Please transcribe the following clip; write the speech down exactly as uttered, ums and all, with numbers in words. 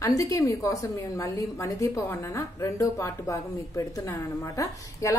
అందుకే మీకోసం మేము మళ్ళీ మణిదీప వర్ణన రెండో పార్ట్ భాగం మీకు పెడుతున్నాను అనమాట. ఎలా